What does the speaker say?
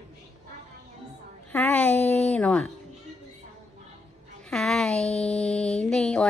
Hi no. Hi, nej ua.